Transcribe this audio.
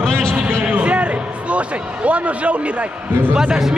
Серый, слушай, он уже умирает. Подожми.